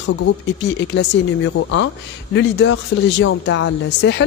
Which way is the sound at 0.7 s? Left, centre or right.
Left.